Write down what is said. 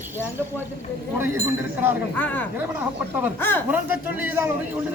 எங்க போச்சுன்னு தெரியல. உறங்கிக் கொண்டிருக்கிறார்கள். இறைவனாகப்பட்டவர் உறங்கச் சொல்லியதால் உறங்கிக்.